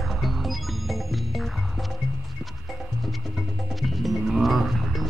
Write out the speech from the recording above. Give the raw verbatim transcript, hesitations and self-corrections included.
Na.